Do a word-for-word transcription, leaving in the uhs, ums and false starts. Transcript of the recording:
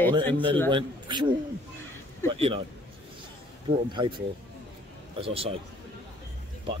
On it, and then he went, but you know, brought and paid for, as I say. But